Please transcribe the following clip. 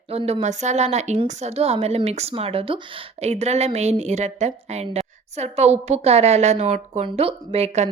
ಒಂದು ಮಸಾಲಾನ ಇಂಗ್ಸೋದು, ಆಮೇಲೆ ಮಿಕ್ಸ್ ಮಾಡೋದು ಇದರಲ್ಲೇ ಮೇಯ್ನ್ ಇರುತ್ತೆ. ಆ್ಯಂಡ್ ಸ್ವಲ್ಪ ಉಪ್ಪು ಖಾರ ಎಲ್ಲ ನೋಡಿಕೊಂಡು ಬೇಕಂದರೆ.